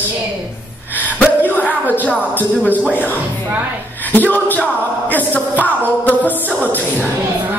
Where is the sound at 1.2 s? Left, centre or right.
Centre.